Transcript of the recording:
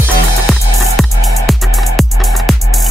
(no speech)